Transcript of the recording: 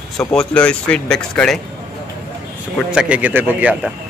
सो पोहोचलोय sweet बेक्सकडे. सो कुठचा cake घेतोय बघूया आता.